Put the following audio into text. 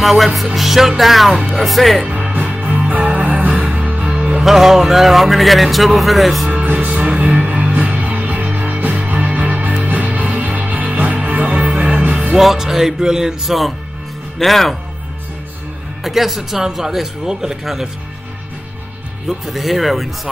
My website shut down. That's it. Oh no, I'm going to get in trouble for this. What a brilliant song. Now, I guess at times like this, we've all got to kind of look for the hero inside.